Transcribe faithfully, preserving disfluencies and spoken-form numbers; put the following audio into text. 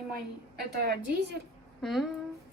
Мои. Это дизель. М.